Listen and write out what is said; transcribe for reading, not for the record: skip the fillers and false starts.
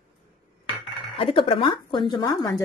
அதுக்கப்புறமா கொஞ்சமா மஞ்சள்.